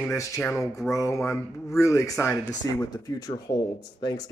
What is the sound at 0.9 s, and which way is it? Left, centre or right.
Speech, left.